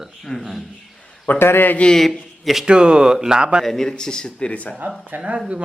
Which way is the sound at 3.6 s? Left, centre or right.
Centre.